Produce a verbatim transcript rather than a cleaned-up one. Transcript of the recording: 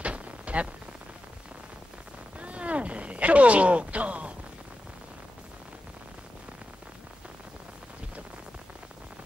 Eh, Su! Zitto! Zitto.